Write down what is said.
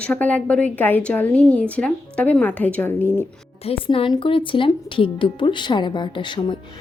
সকালে একবার ওই গায়ে জল নিয়ে নিয়েছিলাম, তবে মাথায় জল নিইনি। মাথায় স্নান করেছিলাম ঠিক দুপুর 12:30টার সময়।